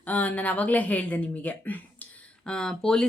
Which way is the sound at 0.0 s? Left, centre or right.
Left.